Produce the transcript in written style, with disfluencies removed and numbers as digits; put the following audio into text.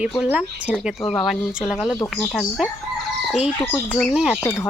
পড়লাম, ছেলেকে তোর বাবা নিয়ে চলে গেল, দোকানে থাকবে। এইটুকুর জন্যে এত।